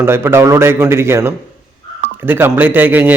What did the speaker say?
ഇപ്പോൾ ഡൗൺലോഡ് ആയിക്കൊണ്ടിരിക്കുകയാണ്. ഇത് കംപ്ലീറ്റ് ആയി കഴിഞ്ഞ്.